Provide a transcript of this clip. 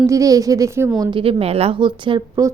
মন্দিরে এসে দেখি মন্দিরে মেলা হচ্ছে আর।